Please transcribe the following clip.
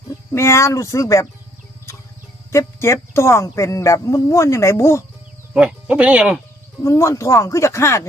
แม่นรู้สึกแบบ เจ็บๆ ท้องเป็นแบบม่วนๆ จั่งใดบุ โอ้ย มันเป็นอิหยัง ม่วนๆ ท้องคือจะฮากน